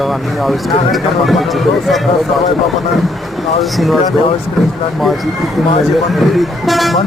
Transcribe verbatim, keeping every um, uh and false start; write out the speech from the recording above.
విగ్రహాన్ని ఆవిష్కరించిన మంత్రి జూపల్లి కృష్ణారావు, మాజీ మంత్రి శ్రీనివాస్ గౌడ్, మాజీ ఎమ్మెల్యే ఎంపీ.